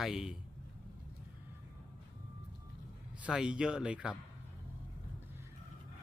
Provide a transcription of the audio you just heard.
ไทรเยอะเลยครับ